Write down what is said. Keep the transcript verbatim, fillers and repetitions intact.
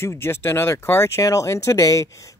To Just Another Car Channel, and today